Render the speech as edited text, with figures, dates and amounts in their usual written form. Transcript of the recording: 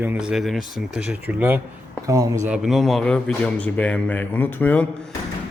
Videonu izlədiyiniz üçün təşəkkürlər. Kanalımıza abunə olmağı, videomuzu bəyənməyi unutmayın.